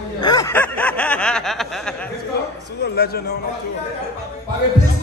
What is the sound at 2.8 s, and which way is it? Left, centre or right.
Speech, left.